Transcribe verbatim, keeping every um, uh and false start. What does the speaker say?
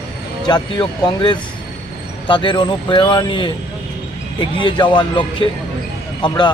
জাতীয় কংগ্রেস তাদের অনুপ্রেরণা নিয়ে এগিয়ে যাওয়ার লক্ষ্যে আমরা।